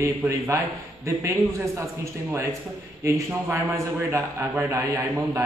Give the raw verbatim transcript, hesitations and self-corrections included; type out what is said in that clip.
Por aí vai, dependem dos resultados que a gente tem no Lexpa e a gente não vai mais aguardar, aguardar a I A e mandar.